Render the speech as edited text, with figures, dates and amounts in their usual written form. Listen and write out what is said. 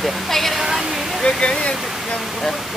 Kayak ada orang gini. Ya, kayaknya yang